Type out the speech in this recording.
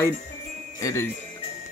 It is.